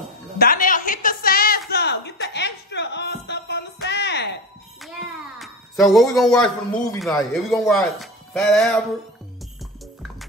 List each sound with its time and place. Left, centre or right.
0.4 s music: left
1.7 s a sound: left
5.4 s speech: centre